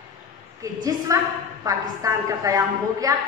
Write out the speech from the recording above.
कि जिस वक्त पाकिस्तान का क़याम हो गया।